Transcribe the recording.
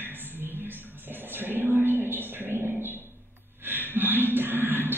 Is this real or did I just dream it? My dad.